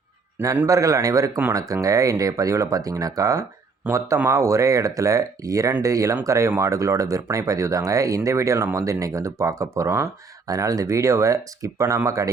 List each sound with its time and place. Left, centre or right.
0.7 s speech: right